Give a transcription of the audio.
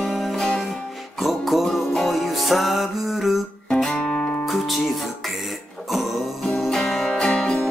心を揺さぶる口づけを。